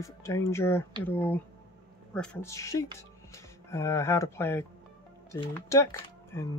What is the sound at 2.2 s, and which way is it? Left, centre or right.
Speech, centre.